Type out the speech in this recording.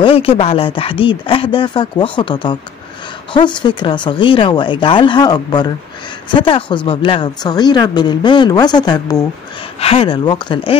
الكواكب على تحديد أهدافك وخططك. خذ فكرة صغيرة واجعلها أكبر. ستأخذ مبلغا صغيرا من المال وستنمو. حان الوقت الآن.